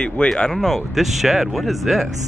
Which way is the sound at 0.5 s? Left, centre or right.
Centre.